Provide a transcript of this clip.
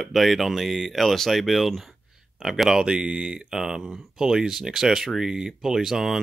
Update on the LSA build. I've got all the pulleys and accessory pulleys on.